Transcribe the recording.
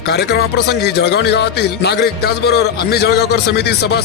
कार्यक्रमाप्रसंगी जळगाव गावातील नागरिक, त्याचबरोबर आम्ही जळगावकर समिती सभा.